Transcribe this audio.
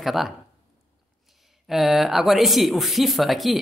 Acabar. Agora, o FIFA aqui.